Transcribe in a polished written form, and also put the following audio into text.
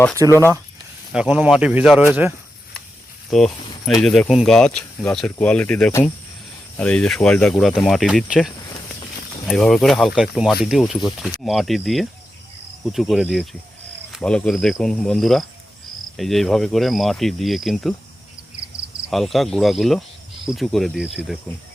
পাচ্ছিল না, এখনও মাটি ভিজা রয়েছে। তো এই যে দেখুন গাছের কোয়ালিটি দেখুন। আর এই যে সুভাষদা গোড়াতে মাটি দিচ্ছে, এইভাবে করে হালকা একটু মাটি দিয়ে উঁচু করছি, মাটি দিয়ে উঁচু করে দিয়েছি। ভালো করে দেখুন বন্ধুরা, এই যে এইভাবে করে মাটি দিয়ে কিন্তু হালকা গোড়াগুলো উঁচু করে দিয়েছি দেখুন।